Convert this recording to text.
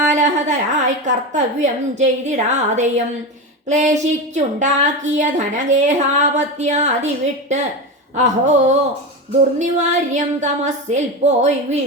ലഹതരായി കർത്തവ്യം ചെയ്തിടാതെയും ക്ലേശിച്ചുണ്ടാക്കിയ ധനഗേഹാപത്യാദി വിട്ട് അഹോ ദുർനിവാര്യം തമസ്സിൽ പോയി.